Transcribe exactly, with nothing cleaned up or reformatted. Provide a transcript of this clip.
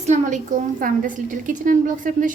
আসসালামু আলাইকুম, Fahmida's little kitchen and blogs আপনাদের।